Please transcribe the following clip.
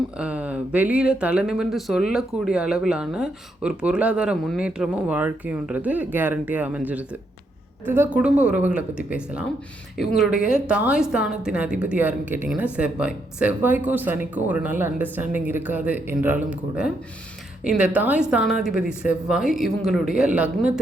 வெளியில் தலை நிமிர்ந்து சொல்லக்கூடிய அளவிலான ஒரு பொருளாதார முன்னேற்றமும் வாழ்க்கையுன்றது கேரண்டியாக அமைஞ்சிருது. அடுத்ததாக குடும்ப உறவுகளை பற்றி பேசலாம். இவங்களுடைய தாய் ஸ்தானத்தின் அதிபதி யாருன்னு கேட்டிங்கன்னா செவ்வாய். செவ்வாய்க்கும் சனிக்கும் ஒரு நல்ல அண்டர்ஸ்டாண்டிங் இருக்காது என்றாலும் கூட இந்த தாய் ஸ்தானாதிபதி செவ்வாய் இவங்களுடைய லக்னத்தில்.